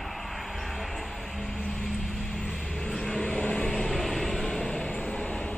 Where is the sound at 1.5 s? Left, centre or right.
Centre.